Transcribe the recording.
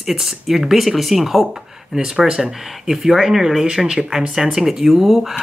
You're basically seeing hope in this person. If you're in a relationship, I'm sensing that you